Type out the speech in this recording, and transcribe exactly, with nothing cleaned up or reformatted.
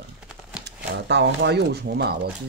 呃，大王花幼虫嘛，我最。